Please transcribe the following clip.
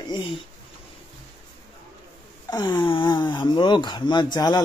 हाम्रो घरमा जाला।